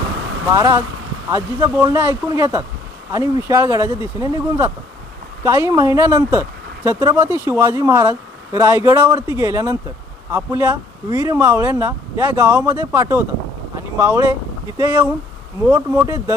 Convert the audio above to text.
महाराज आजीचं बोलणे ऐकून घेतात आणि विशाळगडाच्या दिशेने निघून जातात. काही महिन्यानंतर छत्रपती शिवाजी महाराज रायगडावरती गेल्यानंतर आपल्या वीर मावळ्यांना या गावामध्ये पाठवतात आणि मावळे इथे येऊन मोठमोठे.